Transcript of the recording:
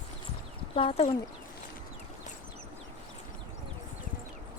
లేతగా ఉంది.